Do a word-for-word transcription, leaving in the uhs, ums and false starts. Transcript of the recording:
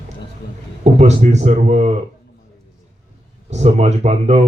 उपस्थित सर्व समाज बांधव.